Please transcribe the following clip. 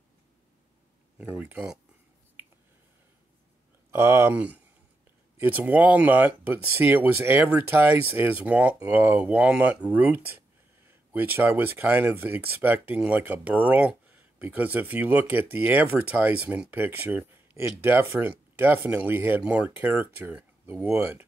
There we go. It's walnut, but see, it was advertised as walnut root, which I was kind of expecting like a burl, because if you look at the advertisement picture, it definitely had more character, the wood.